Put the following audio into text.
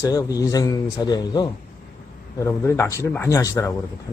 우리 인생사리에서 여러분들이 낚시를 많이 하시더라고요. 이렇게.